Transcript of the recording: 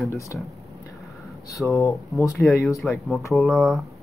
Understand. So mostly I use like Motorola.